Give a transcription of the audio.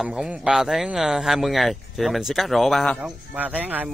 Tầm khoảng 3 tháng 20 ngày thì mình sẽ cắt rộ ba ha. Đúng, 3 tháng 20.